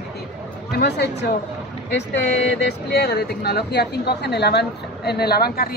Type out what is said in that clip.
Hemos hecho este despliegue de tecnología 5G en el Abanca.